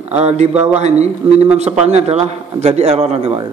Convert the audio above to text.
Di bawah ini minimum span-nya adalah jadi error nanti Pak.